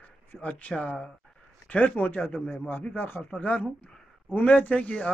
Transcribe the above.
अच्छा ठेस पहुंचा तो मैं माफ़ी का ख्वास्तगार हूँ। उम्मीद है कि।